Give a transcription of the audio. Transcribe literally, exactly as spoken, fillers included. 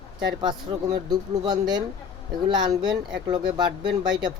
চার পাঁচ রকমের ধূপ লুবান দেন, এগুলো আনবেন, একলগে বাটবেন, বাইটা।